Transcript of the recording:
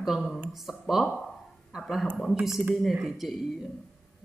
Cần support apply học bổng UCD này thì chị.